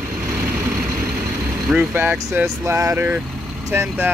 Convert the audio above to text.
Roof access ladder, 10,000.